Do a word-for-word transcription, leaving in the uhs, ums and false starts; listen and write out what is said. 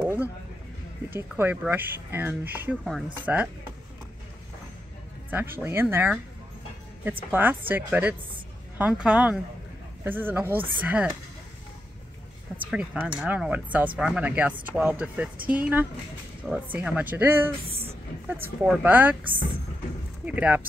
The decoy brush and shoehorn set. It's actually in there. It's plastic, but it's Hong Kong. This is an old set. That's pretty fun. I don't know what it sells for. I'm gonna guess twelve to fifteen. So let's see how much it is. It's four bucks. You could absolutely